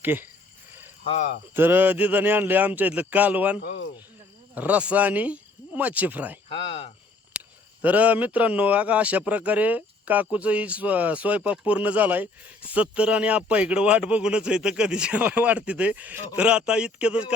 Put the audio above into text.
Okay. हा. तर दिदाने आणले आमच्या इथलं कालवान, रसा आणि मच्छी फ्राय. तर मित्रांनो, आता अशा प्रकारे काकूचं ही स्वयंपाक पूर्ण झालाय. 70 आणि आप्पा इकडे वाट बघूनच आहे, तर कधी जेवाय वाटते ते. तर आता इतक्यातच.